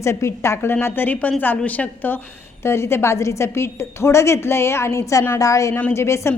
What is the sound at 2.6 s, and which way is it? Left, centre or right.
A woman's voice, left.